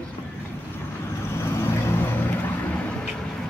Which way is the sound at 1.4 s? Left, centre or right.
Left.